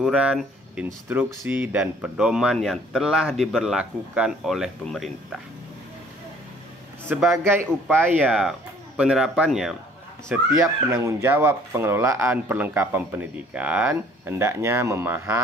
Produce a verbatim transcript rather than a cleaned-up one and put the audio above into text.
Aturan, instruksi, dan pedoman yang telah diberlakukan oleh pemerintah. Sebagai upaya penerapannya, setiap penanggung jawab pengelolaan perlengkapan pendidikan hendaknya memahami.